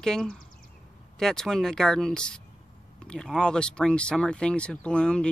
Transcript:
That's when the gardens, you know, all the spring, summer things have bloomed.